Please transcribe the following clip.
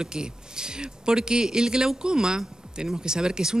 ¿Qué? Porque el glaucoma, tenemos que saber que es un